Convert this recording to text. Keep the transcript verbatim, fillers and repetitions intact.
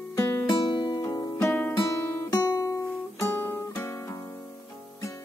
(no speech)